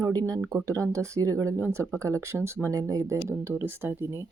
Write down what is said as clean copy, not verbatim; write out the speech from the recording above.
ನೋಡಿ, ನಾನು ಕೊಟ್ಟಿರೋಂಥ ಸೀರೆಗಳಲ್ಲಿ ಒಂದು ಸ್ವಲ್ಪ ಕಲೆಕ್ಷನ್ಸ್ ಮನೆಯಲ್ಲೇ ಇದೆ, ಅದನ್ನು ತೋರಿಸ್ತಾ ಇದ್ದೀನಿ.